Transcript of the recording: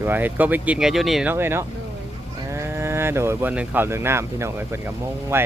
ว่าเฮ็ดก็ไปกินกันอยู่นี่เนาะเอ้ยเนาะ โดย โดยบนหนึ่งข้าวหนึ่งน้ำพี่น้องเอ้ยเพิ่นก็มงไว้